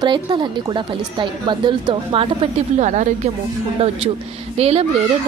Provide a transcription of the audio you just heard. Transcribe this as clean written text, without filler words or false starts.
ప్రయత్నాలన్నీ కూడా ఫలిస్తాయి. బంధువులతో మాట పెట్టింపులు, అనారోగ్యము ఉండవచ్చు. నీలం, రేరెండు.